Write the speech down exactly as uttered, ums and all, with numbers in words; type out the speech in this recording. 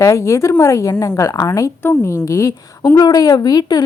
எதிர்மறை எண்ணங்கள் அனைத்தும் நீங்கி உங்களுடைய வீட்டில்.